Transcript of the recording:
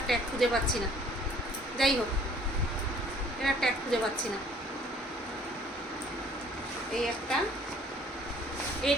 Tag খুঁজে পাচ্ছি না, যাই হোক, এটা ট্যাগ খুঁজে পাচ্ছি না। এই একটা।